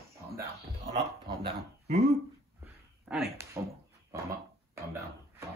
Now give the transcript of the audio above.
Palm down, palm up, palm down. And again, one more. Palm up, palm down, palm.